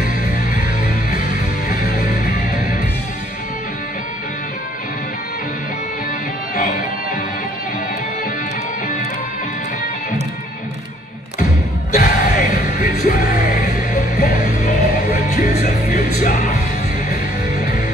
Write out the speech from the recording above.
They betrayed the or accuse the future.